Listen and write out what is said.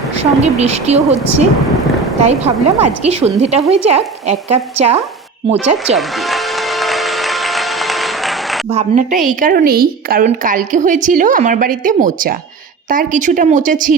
সঙ্গে বৃষ্টিও হচ্ছে, তাই ভাবলাম আজকে সন্ধেটা হয়ে যাক এক কাপ চা মোচার চপ দিয়ে। ভাবনাটা এই কারণেই, কারণ কালকে হয়েছিল আমার বাড়িতে মোচা, তার কিছুটা মোচা ছিল।